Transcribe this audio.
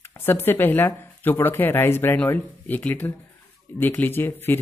सबसे पहला जो प्रोडक्ट है rice bran oil 1 litre देख लीजिए। फिर।